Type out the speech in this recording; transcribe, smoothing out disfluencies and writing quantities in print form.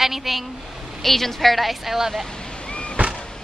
Anything, Asian's paradise. I love it.